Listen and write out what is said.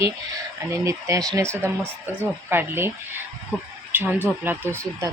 आणि नित्यांशने सुद्धा मस्त झोप काढली, खूप छान झोपला तो सुद्धा.